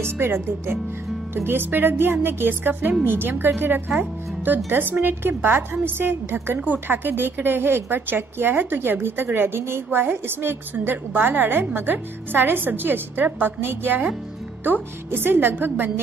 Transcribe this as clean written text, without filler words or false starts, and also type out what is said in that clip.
Gas पे रख देते हैं। तो गैस पे रख दिया हमने, गैस का फ्लेम मीडियम करके रखा है। तो 10 मिनट के बाद हम इसे ढक्कन को उठा के देख रहे हैं, एक बार चेक किया है तो ये अभी तक रेडी नहीं हुआ है। इसमें एक सुंदर उबाल आ रहा है, मगर सारे सब्जी अच्छी तरह पक नहीं गया है। तो इसे लगभग बनने